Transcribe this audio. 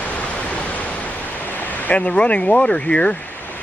And the running water here